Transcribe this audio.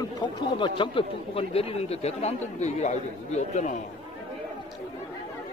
폭포가 막 장대 폭포가 내리는데 대단한데 이게 아이들 이게 없잖아.